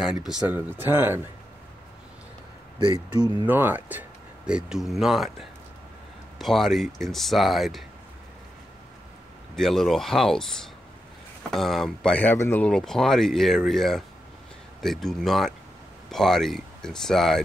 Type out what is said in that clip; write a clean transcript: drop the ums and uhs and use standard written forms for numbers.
90% of the time, they do not potty inside their little house. By having the little potty area, they do not potty inside.